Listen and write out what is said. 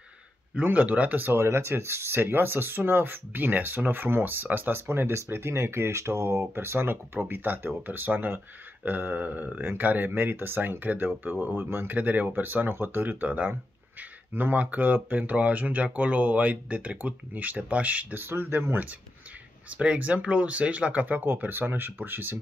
Lungă durată sau o relație serioasă sună bine, sună frumos. Asta spune despre tine că ești o persoană cu probitate, o persoană în care merită să ai încredere, o persoană hotărâtă, da? Numai că pentru a ajunge acolo ai de trecut niște pași destul de mulți. Spre exemplu, să ieși la cafea cu o persoană și pur și simplu